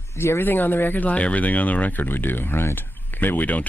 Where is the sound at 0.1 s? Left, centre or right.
Left.